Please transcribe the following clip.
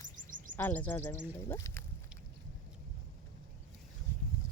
હાલે દાદા વીણ દઉં.